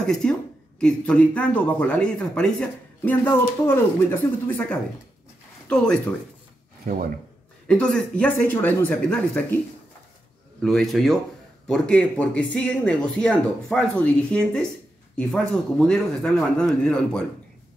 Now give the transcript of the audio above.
Gestión, que solicitando bajo la ley de transparencia, me han dado toda la documentación que tú ves acá, ¿ve? Todo esto, ¿ve? Qué bueno. Entonces, ya se ha hecho la denuncia penal, está aquí. Lo he hecho yo. ¿Por qué? Porque siguen negociando. Falsos dirigentes y falsos comuneros están levantando el dinero del pueblo.